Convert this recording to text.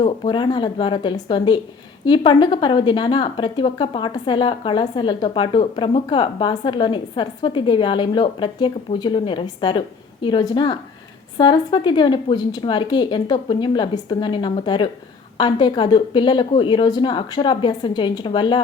పురాణాల ద్వారా తెలుస్తోంది. ఈ పండుగ పర్వదినాన ప్రతి ఒక్క పాఠశాల, కళాశాలలతో పాటు ప్రముఖ బాసర్లోని సరస్వతీదేవి ఆలయంలో ప్రత్యేక పూజలు నిర్వహిస్తారు. ఈ రోజున సరస్వతీదేవిని పూజించిన వారికి ఎంతో పుణ్యం లభిస్తుందని నమ్ముతారు. అంతేకాదు, పిల్లలకు ఈ రోజున అక్షరాభ్యాసం చేయించడం వల్ల